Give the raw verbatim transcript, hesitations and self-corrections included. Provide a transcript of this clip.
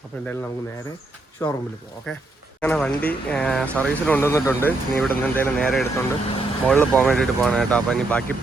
അപ്പോൾ എന്തായാലും നമുക്ക് നേരെ ഷോറൂമിൽ പോകാം. ഓക്കെ, അങ്ങനെ വണ്ടി സർവീസിൽ കൊണ്ടുവന്നിട്ടുണ്ട്. ഇനി ഇവിടെ നിന്ന് എന്തായാലും നേരെ എടുത്തോണ്ട് മുകളിൽ പോകാൻ വേണ്ടിയിട്ട് പോകണം കേട്ടോ. അപ്പോൾ ഇനി ബാക്കി.